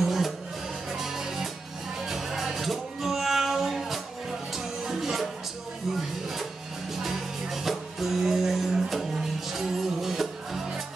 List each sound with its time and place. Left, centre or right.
0.0 s music: centre